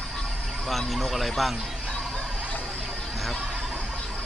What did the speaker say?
ว่ามีนกอะไรบ้าง นะครับ